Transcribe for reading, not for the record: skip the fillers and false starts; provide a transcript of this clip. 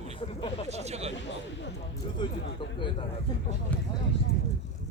우리 지쳐가지고. 주소지를 독도에다가.